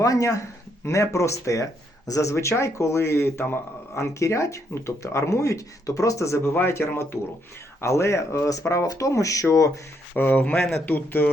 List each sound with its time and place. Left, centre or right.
0.0 s speech: left
2.3 s speech: left
10.2 s speech: left